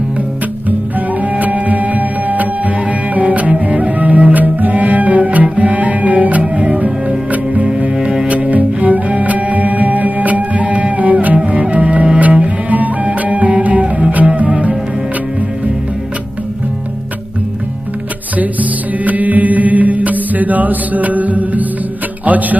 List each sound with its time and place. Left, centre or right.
0.9 s music: right
12.2 s cello: right
12.7 s music: right
18.3 s music: right